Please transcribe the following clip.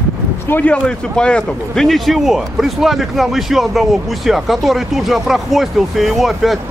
Что делается поэтому? Да ничего. Прислали к нам еще одного гуся, который тут же опрохвостился, и его опять.